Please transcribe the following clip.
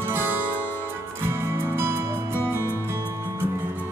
(no speech)